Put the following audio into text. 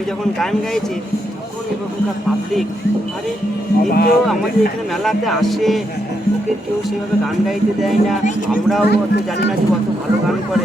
যখন গান গাইছি তখন এরকমকার পাবলিক, আরে এই তো আমাদের এখানে মেলাতে আসে, ওকে কেউ সেভাবে গান গাইতে দেয় না, আমরাও অত জানি না যে অত ভালো গান করে।